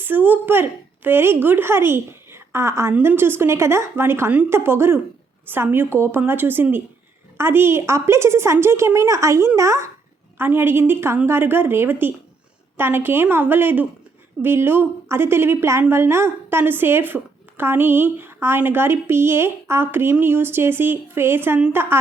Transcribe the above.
Super, very good Hari. ఆ అందం చూసుకునే కదా వానికి అంత పొగరు. సంయు కోపంగా చూసింది. అది అప్లై చేసి సంజయ్కి ఏమైనా అయ్యిందా అని అడిగింది కంగారుగా రేవతి. తనకేం అవ్వలేదు, వీళ్ళు అతి తెలివి ప్లాన్ వలన తను సేఫ్. కానీ ఆయన గారి పిఏ ఆ క్రీమ్ని యూజ్ చేసి ఫేస్ అంతా.